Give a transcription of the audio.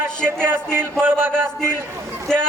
शेती असतील, फळबागा असतील, त्या.